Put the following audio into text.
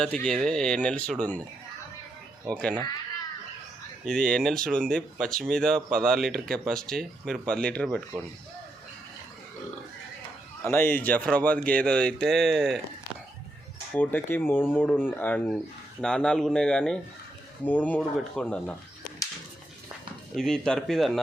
జాతి గేదె 7 నెలలు సుడు ఉంది. ఓకేనా? ఇది 7 నెలలు సుడు ఉంది. పచ్చి మీద 16 లీటర్ కెపాసిటీ, మీరు 10 లీటర్ పెట్టుకోండి అన్న. ఈ జఫరాబాద్ గేదె అయితే పూటకి 3 3 4 4 ఉన్నాయి కానీ 3 3 పెట్టుకోండి అన్న. ఇది తరిపిదన్న.